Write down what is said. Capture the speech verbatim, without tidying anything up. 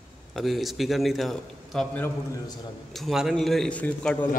अभी स्पीकर नहीं था। तो आप मेरा फोटो ले लो सर अभी। तुम्हारा नहीं ले, फ्लिपकार्ट वाला।